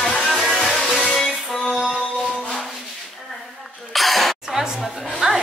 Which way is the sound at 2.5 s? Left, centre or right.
Centre.